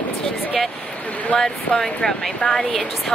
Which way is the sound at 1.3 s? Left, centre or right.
Centre.